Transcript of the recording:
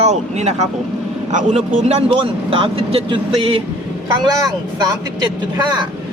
นี่นะครับผมอุณหภูมิด้านบน 37.4 ข้างล่าง 37.5